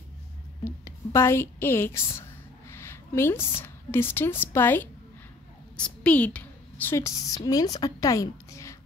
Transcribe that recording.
By x means distance by speed, so it means a time.